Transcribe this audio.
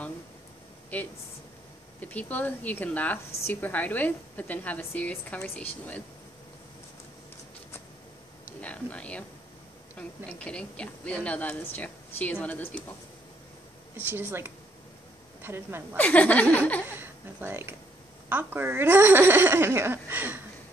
It's the people you can laugh super hard with, but then have a serious conversation with. No, not you. I'm kidding. Yeah, we know that is true. She is one of those people. She just like petted my lap. I was like, awkward. Anyway.